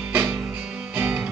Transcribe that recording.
(no speech)